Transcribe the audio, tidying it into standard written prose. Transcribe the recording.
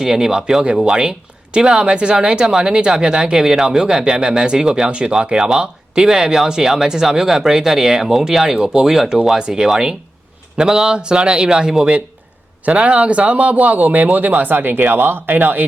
တဲ့နေ့မှာပြောခဲ့ဖူးပါတယ်။တီဘန်ဟာမန်ချက်စတာယူနိုက်တက်မှာနှစ်နှစ်ကြာဖြတ်သန်းခဲ့ပြီးတဲ့နောက်မြို့ခံပြိုင်ဘက်မန်စီးတီးကိုပြောင်းရွှေ့သွားခဲ့တာပါ။တီဘန်အပြောင်းရွှေ့ဟာမန်ချက်စတာမြို့ခံပရိသတ်တွေရဲ့အမုန်းတရားတွေကိုပိုပြီးတော့တိုးပွားစေခဲ့ပါတယ်။နံပါတ်5ဇလာတန်အီဘရာဟီမိုဗစ်ဇလာတန်ဟာကစားသမားဘဝကိုမဲမိုးအသင်းမှာစတင်ခဲ့တာပါ။အဲနောက်